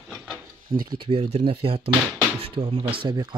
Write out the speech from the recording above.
عندك الكبيرة درنا فيها التمر شفتوها المرة السابقة.